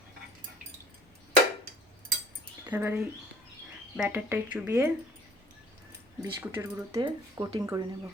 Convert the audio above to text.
এবার এই ব্যাটারটাই চুবিয়ে বিস্কুটের গুঁড়োতে কোটিং করে নেব।